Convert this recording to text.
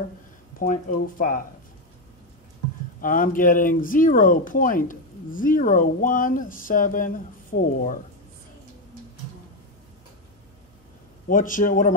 0.05. I'm getting 0.0174. What are